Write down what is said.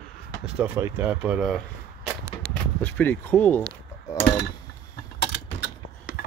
and stuff like that. But it's pretty cool.